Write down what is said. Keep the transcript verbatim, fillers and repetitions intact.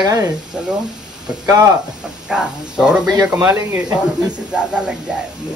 लगाएं? चलो। पक्का? पक्का। सौ रुपया कमा लेंगे। सौ रुपये से ज्यादा लग जाए।